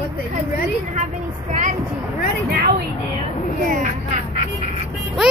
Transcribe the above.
You ready? We didn't have any strategy. Ready? Now we do. Yeah.